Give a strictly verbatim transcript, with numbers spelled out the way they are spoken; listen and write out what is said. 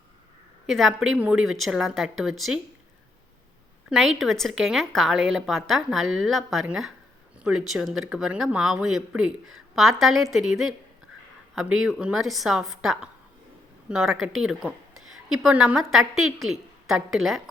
இதை அப்படி மூடி வச்சிடலாம். தட்டு வச்சு நைட்டு வச்சுருக்கேங்க. காலையில் பார்த்தா நல்லா பாருங்கள் புளிச்சு வந்திருக்கு பாருங்கள். மாவும் எப்படி பார்த்தாலே தெரியுது, அப்படியே ஒரு மாதிரி சாஃப்டாக நுரக்கட்டி இருக்கும். இப்போ நம்ம தட்டு இட்லி தட்டில்.